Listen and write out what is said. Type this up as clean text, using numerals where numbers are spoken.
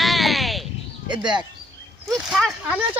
এ দেখ। তুই থাক, আমিও।